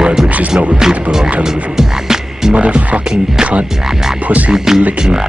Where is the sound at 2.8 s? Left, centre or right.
Right.